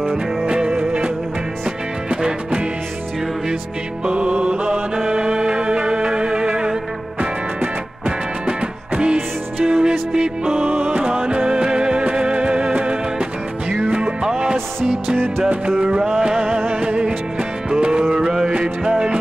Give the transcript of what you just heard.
On us, and peace to his people on earth. Peace to his people on earth. You are seated at the right hand.